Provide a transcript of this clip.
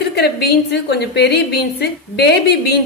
இருக்கிற பீன்ஸ் கொஞ்சம் பெரிய beans, baby beans.